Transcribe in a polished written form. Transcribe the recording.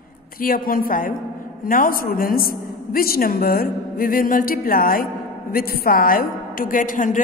3 upon 5. Now students, which number we will multiply with 5 to get 100?